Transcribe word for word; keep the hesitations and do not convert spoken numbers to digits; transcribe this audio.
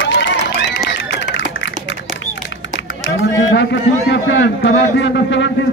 पवन बीघा के team captain kabaddi under seventeen.